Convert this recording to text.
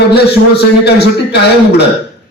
मधल्या शिवसैनिकांसाठी कायम उघडा आहे.